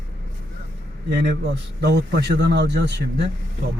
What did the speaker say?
Yeni Davutpaşa'dan alacağız şimdi.